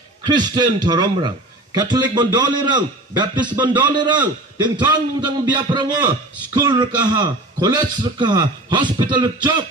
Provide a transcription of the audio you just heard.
Christian toromrang, Catholic mondolirang, Baptist mondolirang, dingtang dingtang biaprango skul rikaha, college rikaha, hospital rikjok.